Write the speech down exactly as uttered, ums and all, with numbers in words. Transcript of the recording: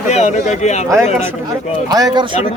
আয় এগারোশো টাকা, আয় এগারোশো।